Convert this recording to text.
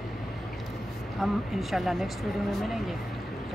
हम इंशाल्लाह next video में मिलेंगे।